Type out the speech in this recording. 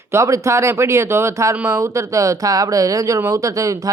તો આપણી થારે પડીએ તો હવે થારમાં ઉતરતા, આપણે રેન્જરમાં ઉતરતા.